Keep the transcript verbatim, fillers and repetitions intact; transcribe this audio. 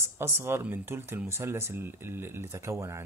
أصغر من تلت المثلث اللي تكون عندي.